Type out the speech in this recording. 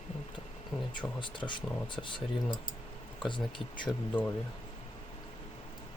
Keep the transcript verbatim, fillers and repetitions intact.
Ну, то нічого страшного, це все рівно показники чудові.